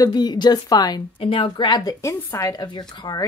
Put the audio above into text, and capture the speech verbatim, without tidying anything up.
Be just fine. And now grab the inside of your card.